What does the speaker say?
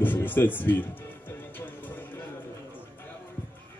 Set speed.